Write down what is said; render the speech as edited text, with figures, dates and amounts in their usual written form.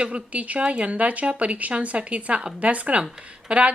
वृत्तीच्या यंदाच्या परीक्षांसाठीचा अभ्यासक्रम.